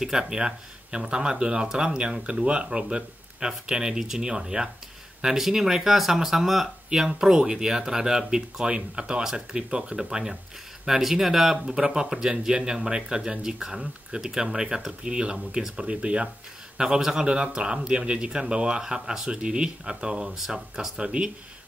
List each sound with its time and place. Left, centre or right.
0.0 s speech: centre
16.7 s speech: centre